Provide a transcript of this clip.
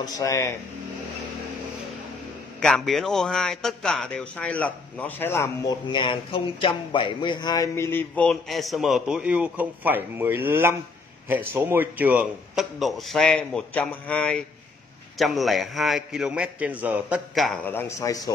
Xe. Cảm biến O2 tất cả đều sai lệch, nó sẽ là 1072 mV ECM tối ưu 0,15, hệ số môi trường, tốc độ xe 102 km/h, tất cả là đang sai số.